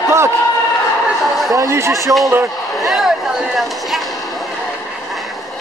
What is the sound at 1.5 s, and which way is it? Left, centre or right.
Speech, right.